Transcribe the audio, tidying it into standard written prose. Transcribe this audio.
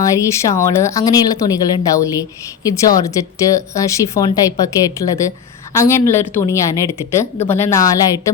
ഈ ഷാള് അങ്ങനെയുള്ള തുണികളുണ്ടാവില്ലേ, ഈ ജോർജറ്റ് ഷിഫോൺ ടൈപ്പൊക്കെ ആയിട്ടുള്ളത്, അങ്ങനെയുള്ളൊരു തുണി ഞാൻ എടുത്തിട്ട് ഇതുപോലെ നാലായിട്ട്